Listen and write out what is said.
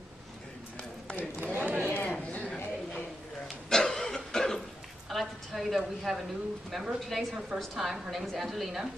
I'd like to tell you that we have a new member. Today's her first time. Her name is Angelina.